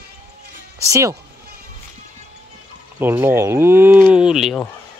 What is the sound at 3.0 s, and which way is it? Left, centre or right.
Speech, centre.